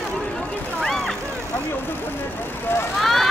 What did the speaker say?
감이 엄청 컸네, 강이가.